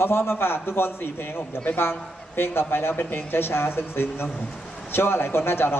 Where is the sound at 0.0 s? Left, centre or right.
Left.